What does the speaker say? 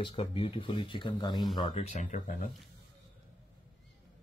इसका beautifully chikankari embroidered centre panel.